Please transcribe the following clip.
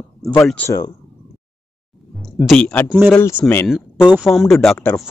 Vulture. The Admiral's Men performed Dr.